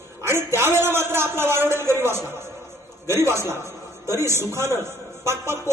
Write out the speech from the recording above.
आणि त्यावेळेला मात्र आपला वाडवडील गरीब असला तरी सुखानं पाच पाच.